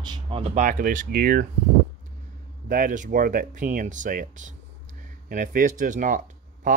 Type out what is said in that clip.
On the back of this gear, that is where that pin sits. And if this does not pop